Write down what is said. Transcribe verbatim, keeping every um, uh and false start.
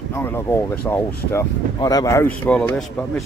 I love all this old stuff. I'd have a house full of this, but Miss